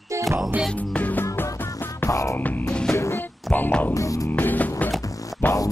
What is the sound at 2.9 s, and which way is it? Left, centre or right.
Music, left.